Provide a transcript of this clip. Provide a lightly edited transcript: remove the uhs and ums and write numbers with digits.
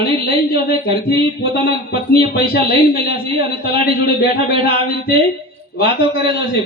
લઈને ગયો છે ઘરથી, પોતાના પત્નીએ પૈસા લઈને મેલ્યા છે અને તલાટી જોડે બેઠા બેઠા આવી રીતે વાતો કરે છે.